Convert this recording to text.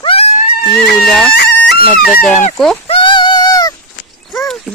Юля Медведенко.